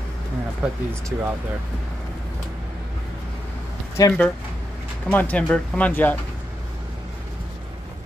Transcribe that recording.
I'm gonna put these two out there. Timber. Come on, Timber. Come on, Jack.